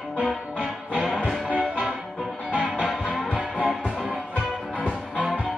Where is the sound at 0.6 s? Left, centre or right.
Right.